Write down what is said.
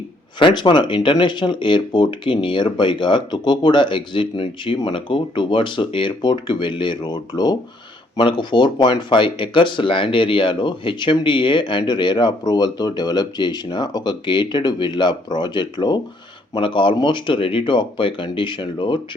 Friends, మనం international ఎయిర్పోర్ట్కి near బైగా Tukkuguda exit నుంచి మనకు టువర్డ్స్ ఎయిర్పోర్ట్కి వెళ్ళే రోడ్లో మనకు 4.5 ఎకర్స్ ల్యాండ్ ఏరియాలో హెచ్ఎండిఏ అండ్ రేరా అప్రూవల్తో డెవలప్ చేసిన ఒక గేటెడ్ విల్లా ప్రాజెక్ట్లో మనకు almost ready to occupy కండిషన్లో.